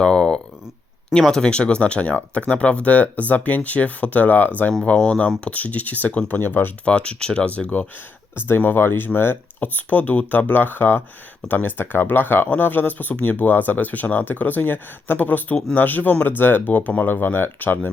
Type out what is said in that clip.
To nie ma to większego znaczenia. Tak naprawdę zapięcie fotela zajmowało nam po 30 sekund, ponieważ 2 czy 3 razy go zdejmowaliśmy. Od spodu ta blacha, bo tam jest taka blacha, ona w żaden sposób nie była zabezpieczona antykorozyjnie, tam po prostu na żywą rdzę było pomalowane czarnym.